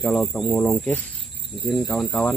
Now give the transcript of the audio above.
Kalau untuk mau longkes, mungkin kawan-kawan.